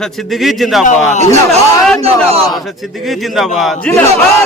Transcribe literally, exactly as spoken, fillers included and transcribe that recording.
সিদ্দিকী জিন্দাবাদ, জিন্দাবাদ। সিদ্দিকী জিন্দাবাদ। জিন্দাবাদ।